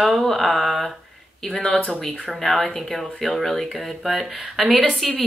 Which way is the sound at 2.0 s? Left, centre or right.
Centre.